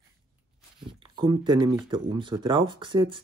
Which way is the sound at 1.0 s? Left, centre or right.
Centre.